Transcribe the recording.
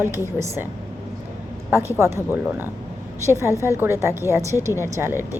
কি হয়েছে? পাখি কথা বলল না। সে ফ্যালফ্যাল করে তাকিয়ে আছে টিনের চালের দিকে।